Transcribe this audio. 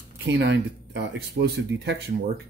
canine explosive detection work.